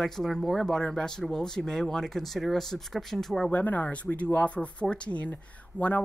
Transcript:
Like to learn more about our Ambassador Wolves, you may want to consider a subscription to our webinars. We do offer 14 one-hour